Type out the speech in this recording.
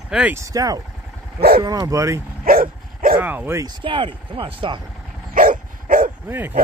Hey, Scout. What's going on, buddy? Golly, Scouty, come on, stop it. Man, can